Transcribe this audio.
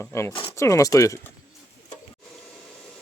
А ну, це вже настоящий.